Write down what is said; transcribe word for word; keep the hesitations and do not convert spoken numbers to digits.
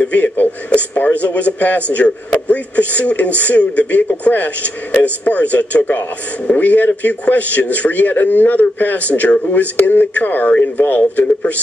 The vehicle. Esparza was a passenger. A brief pursuit ensued. The vehicle crashed, and Esparza took off. We had a few questions for yet another passenger who was in the car involved in the pursuit.